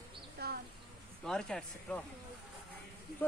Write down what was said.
Torch, torch etcetera.